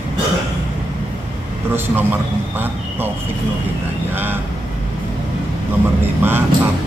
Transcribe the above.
Terus nomor 4 Taufik Nur Hidayat. Nomor 5.